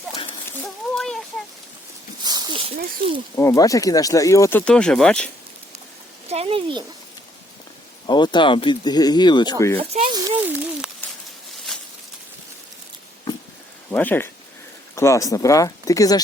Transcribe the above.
Двоє ще несу. О, бач, які знайшла. І ото теж, бач? Це не він. А отам, під гілочкою. А це вже він. Бачиш, як? Класно, пра? Тільки за.